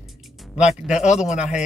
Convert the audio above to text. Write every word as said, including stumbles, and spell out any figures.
Like the other one I had.